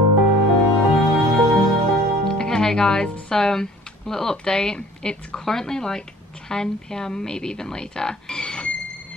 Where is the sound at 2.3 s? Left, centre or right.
Centre.